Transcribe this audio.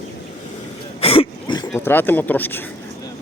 Потратимо трошки.